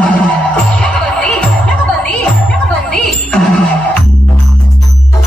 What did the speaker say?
नाकाबंदी, नाकाबंदी, नाकाबंदी।